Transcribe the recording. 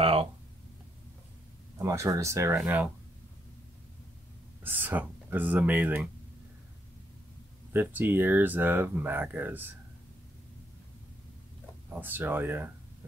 Wow. I'm not sure what to say right now. So, this is amazing. 50 years of Macca's. Australia.